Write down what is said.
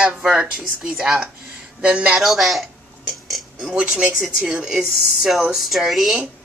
Ever to squeeze out. The metal that which makes the tube is so sturdy.